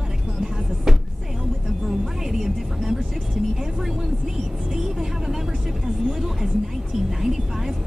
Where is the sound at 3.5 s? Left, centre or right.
Centre.